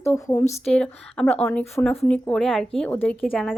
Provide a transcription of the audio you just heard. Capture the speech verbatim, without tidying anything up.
তো হোমস্টের আমরা অনেক ফোনাফুনি করে আর কি ওদেরকে জানা।